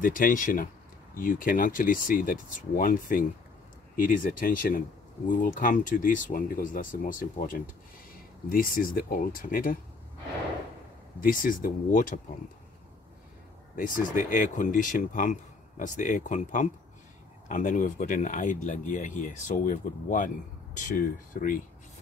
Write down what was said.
The tensioner, you can actually see that it's one thing. It is a tensioner. We will come to this one because that's the most important. This is the alternator. This is the water pump. This is the air condition pump. That's the aircon pump. And then we've got an idler gear here. So we've got 1, 2, 3,